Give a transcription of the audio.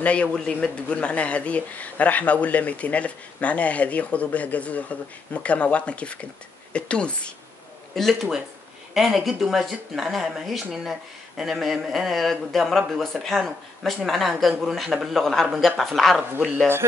هنايا واللي يمد تقول معناها هذه رحمه ولا 200,000، معناها هذه خذوا بها قازوز، خذوا كمواطن كيف كنت التونسي اللي توانس. أنا قد ما جت معناها ماهيش أنا قدام ربي وسبحانه، ماشني معناها نقولوا نحن باللغة العربية نقطع في العرض ولا.